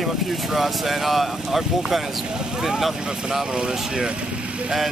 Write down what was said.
Came up huge for us, and our bullpen has been nothing but phenomenal this year. And